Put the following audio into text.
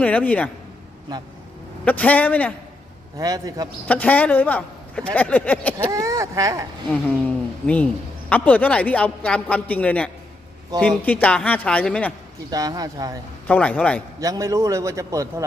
เลยนะพี่เนี่ย หนัก แล้วแท้ไหมเนี่ย แท้สิครับ แท้ๆเลยเปล่าแท้เลย แท้แท้ อือหือนี่เอาเปิดเท่าไหร่พี่เอาตามความจริงเลยเนี่ย ก็ พิมพ์ขี้ตาห้าชายใช่ไหมเนี่ย กีตาห้าชาย เท่าไหร่เท่าไหร่ ยังไม่รู้เลยว่าจะเปิดเท่าไหร่.